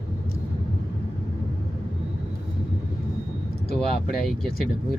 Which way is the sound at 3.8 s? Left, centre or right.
Centre.